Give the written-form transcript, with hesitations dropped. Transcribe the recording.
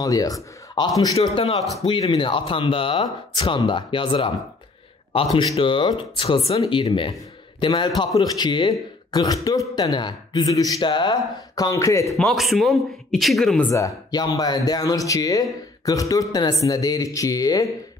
Malıyıq. 64-dən artıq bu 20-ni atanda, çıxanda yazıram. 64 çıxılsın 20. Deməli tapırıq ki, 44 dənə düzülüşdə konkret maksimum 2 qırmızı yanbayan dayanır ki, 44 dənəsində deyirik ki,